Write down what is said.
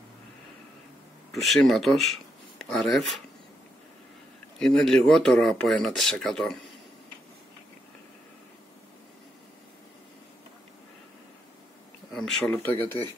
Του σήματος RF είναι λιγότερο από 1%. Μισό λεπτό, γιατί έχει.